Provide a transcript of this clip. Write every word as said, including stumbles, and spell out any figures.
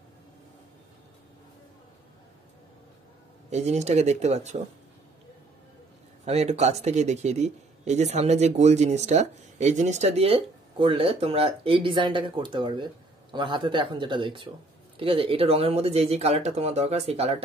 এই জিনিসটাকে দেখতে পাচ্ছ, আমি একটু কাছ থেকেই দেখিয়ে দিই। এই যে সামনে যে গোল জিনিসটা, এই জিনিসটা দিয়ে করলে তোমরা এই ডিজাইনটাকে করতে পারবে। আমার হাতেতে এখন যেটা দেখছো, ঠিক আছে, এটা রঙের মধ্যে যেই যেই কালারটা তোমার দরকার সেই কালারটা।